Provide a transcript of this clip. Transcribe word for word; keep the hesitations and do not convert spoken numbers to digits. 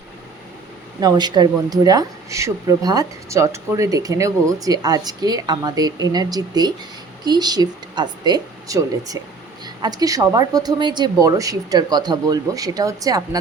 নমস্কার বন্ধুরা, সুপ্রভাত। চট করে দেখে নেব যে আজকে আমাদের এনার্জিতে কি শিফট আসতে চলেছে। আজকে সবার প্রথমে যে বড় শিফটার কথা বলবো সেটা হচ্ছে আপনার।